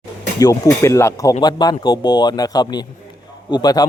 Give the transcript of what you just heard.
โยมผู้เป็นหลักของวัดบ้านเกาบอนะครับนี่ อุปถัมภ์